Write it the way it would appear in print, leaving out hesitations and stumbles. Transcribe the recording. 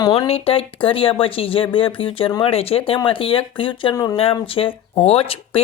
Monetise કર્યા પછી જે બે ફીચર મળે છે તેમાંથી એક ફીચરનું નામ છે વોચ.